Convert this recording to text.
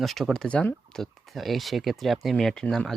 নষ্ট করতে চান, তো সেক্ষেত্রে আপনি মেয়েটির নাম।